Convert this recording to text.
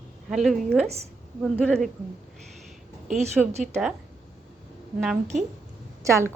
Hello viewers, বন্ধুরা দেখুন, এই সবজিটা নাম কি? চাল।